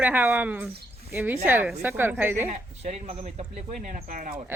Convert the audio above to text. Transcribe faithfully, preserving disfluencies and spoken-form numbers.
હાવ આમ કે વિશાલ શક્કર ખાઈ જાય. શરીરમાં ગમે તકલીફ હોય ને એના કારણે આવો.